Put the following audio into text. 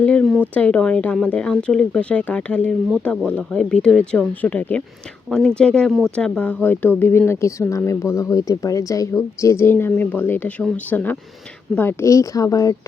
কাঁঠালের মোচা এটা আমাদের আঞ্চলিক ভাষায় কাঁঠালের মোতা বলা হয়, ভিতরের যে অংশটাকে। অনেক জায়গায় মোচা বা হয়তো বিভিন্ন কিছু নামে বলা হইতে পারে। যাই হোক, যে যেই নামে বলে এটা সমস্যা না, বাট এই খাবারটা।